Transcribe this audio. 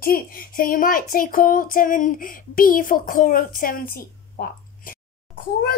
2. So you might say Corot 7B for Corot 7C. Wow. Corot